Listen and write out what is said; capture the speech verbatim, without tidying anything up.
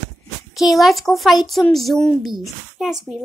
Okay, let's go fight some zombies. Yes, we.